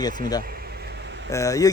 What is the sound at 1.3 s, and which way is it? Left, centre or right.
Speech, centre.